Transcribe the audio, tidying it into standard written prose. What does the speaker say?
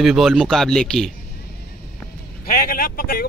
Ball मुकाबले की।